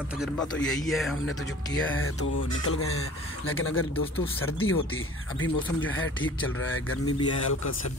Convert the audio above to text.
तजर्बा तो यही है, हमने तो जो किया है तो निकल गए हैं। लेकिन अगर दोस्तों सर्दी होती, अभी मौसम जो है ठीक चल रहा है, गर्मी भी है, हल्का सर्दी।